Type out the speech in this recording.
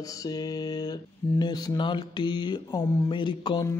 Nationality American.